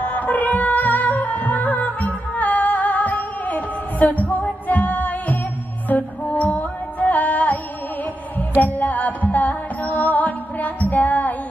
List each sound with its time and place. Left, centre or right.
0.0 s music: left
8.5 s music: left